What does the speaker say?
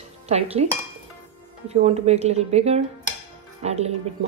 Tightly. If you want to make it a little bigger, add a little bit more.